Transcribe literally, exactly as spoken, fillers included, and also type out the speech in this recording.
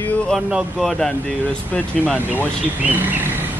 You honor God and they respect Him and they worship Him?